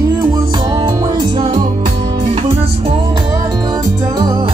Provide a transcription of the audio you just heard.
He was always out, leaving his homework undone.